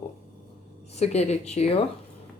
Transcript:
gerekiyor.